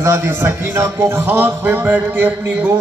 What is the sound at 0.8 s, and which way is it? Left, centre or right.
Speech, right.